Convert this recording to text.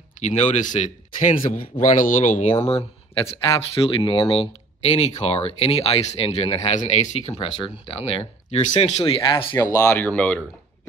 You notice it tends to run a little warmer. That's absolutely normal. Any car, any ICE engine that has an AC compressor down there, you're essentially asking a lot of your motor.